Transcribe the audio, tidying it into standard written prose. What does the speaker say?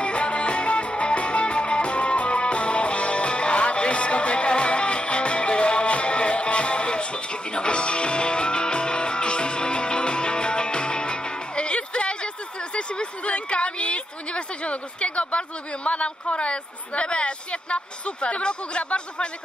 A dyskoteka. Słodkie wino. Cześć, jesteśmy studentkami z Uniwersytetu Zielonogórskiego. Bardzo lubimy Maanam, Kora jest The best. Świetna. Super. W tym roku gra bardzo fajny.